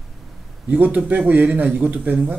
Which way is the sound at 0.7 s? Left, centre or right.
Right.